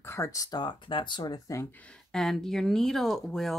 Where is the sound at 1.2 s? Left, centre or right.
Left.